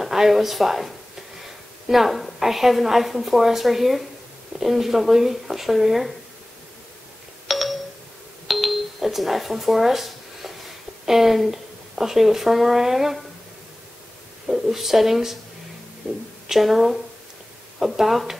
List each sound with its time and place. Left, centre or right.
0.0 s a woman's voice: centre
7.4 s doorbell: centre
8.5 s a sound: centre
11.1 s speech: centre
14.5 s a woman's voice: centre
16.0 s a woman's voice: right
16.4 s a woman's voice: centre